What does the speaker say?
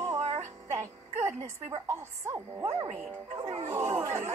Thank goodness we were all so worried.